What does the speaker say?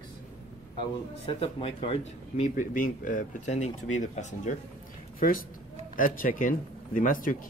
I will set up my card, me being pretending to be the passenger. First, at check-in, the master key.